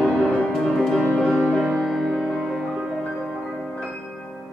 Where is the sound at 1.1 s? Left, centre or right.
Centre.